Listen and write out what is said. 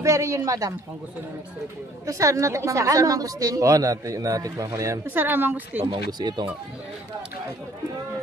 Berry yun, madam. Ito sir, natikman mo sir, mangosteen. Oo, natikman ko na yan. Ito sir, mangosteen. Oh, mangosteen ito nga.